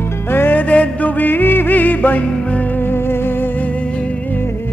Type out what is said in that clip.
Ed eddu viviva in me.